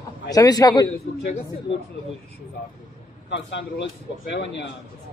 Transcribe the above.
Šta misliš kako... Zbog čega si odlučila da uđeš u Zadrugu? Kao Sandra ulazi zbog pevanja?